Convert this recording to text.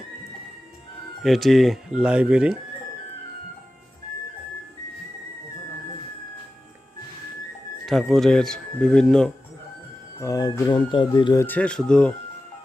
এটি লাইব্রেরি। ঠাকুরের বিভিন্ন গ্রন্থাদি রয়েছে। শুধু।